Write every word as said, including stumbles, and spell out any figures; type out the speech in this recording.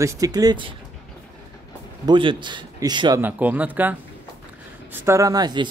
Застеклить. Будет еще одна комнатка. Сторона здесь.